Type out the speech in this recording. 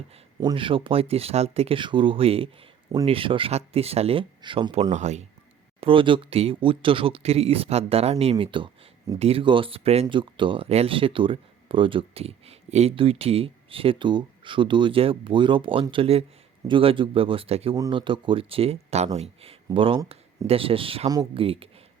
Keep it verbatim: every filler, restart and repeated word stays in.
উনিশশো পঁয়ত্রিশ সাল থেকে শুরু হয়ে উনিশশো সাতত্রিশ সালে সম্পন্ন হয়। প্রযুক্তি উচ্চ শক্তির ইস্পাত দ্বারা নির্মিত দীর্ঘ স্প্যানযুক্ত রেল সেতুর প্রযুক্তি। এই দুইটি সেতু শুধু যে ভৈরব অঞ্চলের যোগাযোগ ব্যবস্থাকে উন্নত করছে তা নয়, বরং দেশের সামগ্রিক।